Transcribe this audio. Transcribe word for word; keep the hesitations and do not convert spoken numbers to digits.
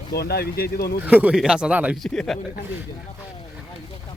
दोन डावीची आहे ती दोन उजवी. होय, असा झाला विषय. दोन्ही खांदे.